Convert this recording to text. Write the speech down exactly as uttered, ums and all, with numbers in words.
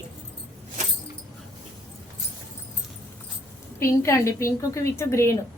Pink అండి, పింక్కి with green.